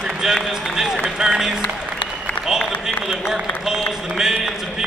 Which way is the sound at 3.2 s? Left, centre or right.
Centre.